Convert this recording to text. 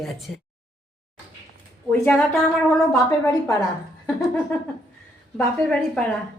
আছে। ওই জায়গাটা আমার হলো বাপের বাড়ি পাড়া, বাপের বাড়ি পাড়া।